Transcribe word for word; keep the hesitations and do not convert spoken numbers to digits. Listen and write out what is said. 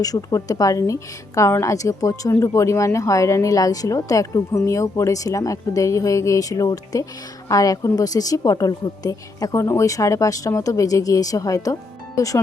Shoot করতে পারিনি, কারণ আজকে প্রচণ্ড পরিমাণে হয়রানি লাগছিল, তো একটু ঘুমিয়েও পড়েছিলাম, একটু দেরি হয়ে গিয়েছিল উঠতে। আর এখন বসেছি পটল ঘুরতে, এখন ওই সাড়ে পাঁচটা মতো বেজে গিয়েছে হয়তো। তো।